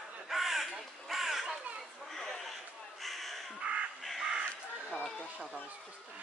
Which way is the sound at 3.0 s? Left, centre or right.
Centre.